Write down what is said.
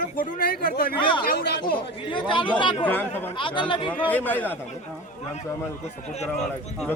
ખોટું નહીં કરતા, વિડીયો ચાલુ રાખો. વિડીયો ચાલુ રાખો. ગ્રામ સભા, એ મારી વાત સાંભળો. ગ્રામ સભામાં લોકો સપોર્ટ કરવા વાળા છે.